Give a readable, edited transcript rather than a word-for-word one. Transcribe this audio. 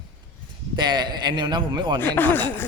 แต่ไอแนวนั้นผมไม่อ่อนแน่นอนแหละ